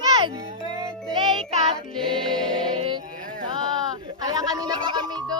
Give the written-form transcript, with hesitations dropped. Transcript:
Birthday, Kathleen! Kaya kanina pa kami doon.